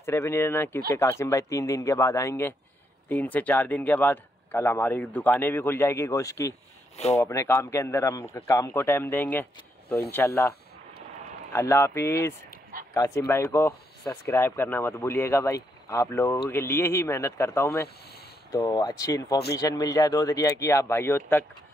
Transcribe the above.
भी नहीं रहना, क्योंकि कासिम भाई 3 दिन के बाद आएंगे, 3 से 4 दिन के बाद। कल हमारी दुकानें भी खुल जाएगी गोश्त की, तो अपने काम के अंदर हम काम को टाइम देंगे। तो इंशाल्लाह अल्लाह हाफिज़। कासिम भाई को सब्सक्राइब करना मत भूलिएगा भाई, आप लोगों के लिए ही मेहनत करता हूँ मैं, तो अच्छी इन्फॉर्मेशन मिल जाए दो दरिया की आप भाइयों तक।